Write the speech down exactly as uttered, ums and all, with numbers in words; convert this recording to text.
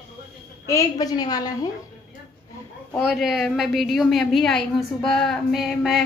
एक बजने वाला है और मैं वीडियो में अभी आई हूँ। सुबह में मैं।